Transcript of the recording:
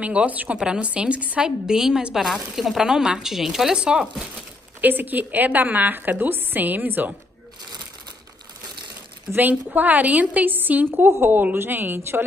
Também gosto de comprar no Sam's, que sai bem mais barato do que comprar no Walmart, gente. Olha só. Esse aqui é da marca do Sam's, ó. Vem 45 rolos, gente. Olha.